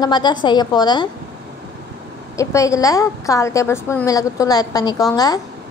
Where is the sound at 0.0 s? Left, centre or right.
Centre.